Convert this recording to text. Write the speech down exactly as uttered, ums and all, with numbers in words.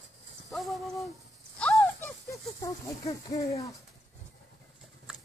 Whoa, whoa, whoa, whoa. Oh, yes, yes, yes. Okay, good girl.